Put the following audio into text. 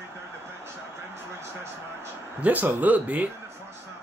Just a little bit.